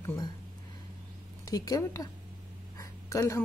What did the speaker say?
रखना है। ठीक है बेटा, कल हम।